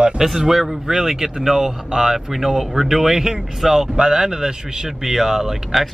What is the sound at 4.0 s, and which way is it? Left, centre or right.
Speech, centre.